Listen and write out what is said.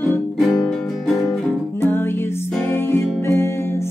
Now you say it best.